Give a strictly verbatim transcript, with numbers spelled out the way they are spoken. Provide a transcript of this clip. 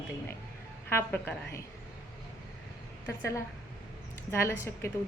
नाही, हा प्रकार आहे. तर चला, झालं शक्यतो.